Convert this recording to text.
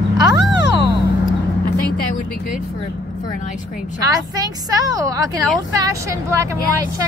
Oh! I think that would be good for an ice cream shop. I think so. Like an old-fashioned black and white.